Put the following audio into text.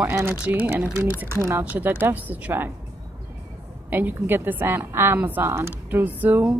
Energy, and if you need to clean out your digestive tract. And you can get this at Amazon through Zoo.